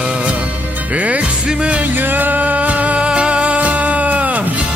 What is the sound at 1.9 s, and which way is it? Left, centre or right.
Music, right.